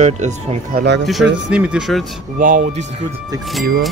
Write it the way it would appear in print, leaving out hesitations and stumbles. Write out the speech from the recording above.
Shirt is from Karl Lagerfeld. T-shirt, Snimi T-shirt. Wow, this is good. 6 euro.